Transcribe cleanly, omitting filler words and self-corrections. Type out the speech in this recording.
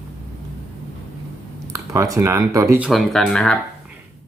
เพราะฉะนั้นตัวที่ชนกันนะครับ